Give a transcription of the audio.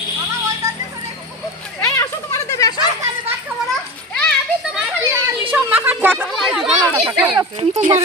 এই আসো, তোমার দেবে, আসো। আমি ভাত খাবো না। আমি তোমার। কত।